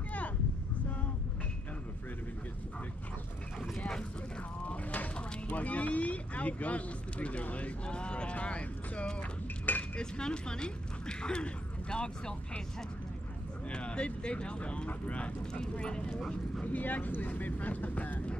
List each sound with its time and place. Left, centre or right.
4.6 s speech: left
13.7 s speech: left
16.6 s speech: left